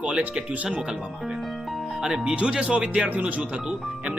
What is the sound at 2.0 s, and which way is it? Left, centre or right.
Speech, centre.